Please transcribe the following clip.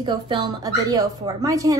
Go film a video for my channel.